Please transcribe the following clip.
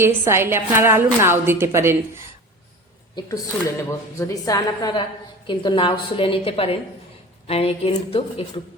চাইলে আপনারা আলু নাও দিতে পারেন। একটু ছুলে নেব, যদি চান আপনারা কিন্তু নাও ছুলে নিতে পারেন। আমি কিন্তু একটু।